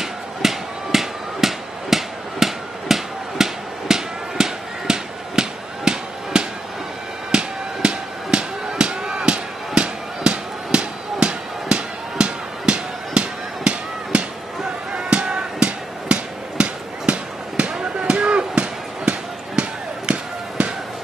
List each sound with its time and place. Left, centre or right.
0.0 s hammer: centre
7.2 s music: right
20.1 s a sound: right